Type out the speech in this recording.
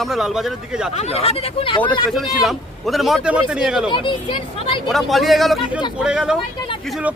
আমরা লালবাজারের দিকে যাচ্ছিলাম, ওদের পেছনে ছিলাম, ওদের মারতে মারতে নিয়ে গেল। ওরা পালিয়ে গেল, কিছুজন পড়ে গেল, কিছু লোক।